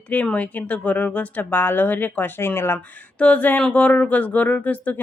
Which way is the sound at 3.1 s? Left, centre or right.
Left.